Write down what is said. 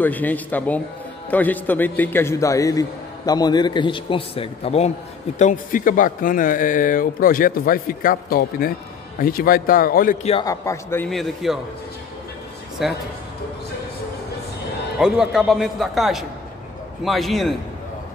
A gente, tá bom? Então a gente também tem que ajudar ele da maneira que a gente consegue, tá bom? Então fica bacana, o projeto vai ficar top, né? A gente vai estar, olha aqui a parte da emenda aqui, ó, certo? Olha o acabamento da caixa, imagina.